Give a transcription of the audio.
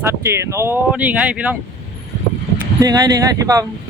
ชัดเจน โอ้ นี่ไงพี่น้อง นี่ไง นี่ไงที่ว่า